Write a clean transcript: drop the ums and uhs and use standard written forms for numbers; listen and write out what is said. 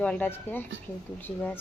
জলটা আজকে তুলসী গাছ।